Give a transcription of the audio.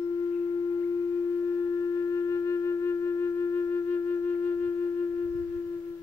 (no speech)